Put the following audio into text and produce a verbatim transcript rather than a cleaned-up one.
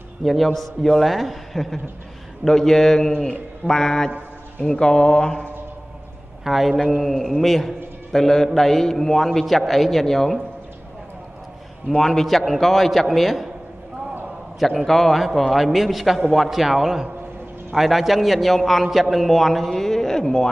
ញាតិញោមយល់ទេ? ដូចយើងបាចអង្គហើយនឹងមាសទៅលើដី មន់វាចឹកអីញាតិញោម? មន់វាចឹកអង្គឲ្យចឹកមាស? ចឹកអង្គហ៎ ព្រោះឲ្យមាសវាឆ្កឹះកវត្តចោលហើយ។ ដល់អញ្ចឹងញាតិញោមអន់ចិត្តនឹងមន់ ហេមន់។